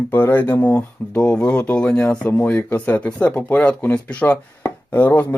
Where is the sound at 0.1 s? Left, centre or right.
Left.